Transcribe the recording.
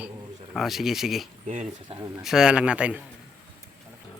Oh, sige, sige. Yun, sa ano na. Sa lang natin.